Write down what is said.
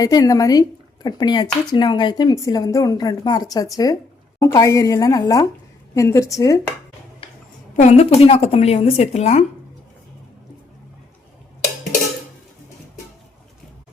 இந்த மாதிரி கட் பண்ணியாச்சு. சின்ன வெங்காயத்தை மிக்சியில் வந்து ஒன்று ரெண்டுமா அரைச்சாச்சு. காய்கறியெல்லாம் நல்லா வெந்துருச்சு. இப்போ வந்து புதினா கொத்தமல்லியை வந்து சேர்த்துடலாம்.